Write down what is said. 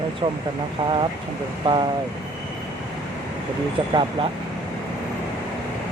ได้ชมกันนะครับ ชมกันไป พอดีจะกลับละ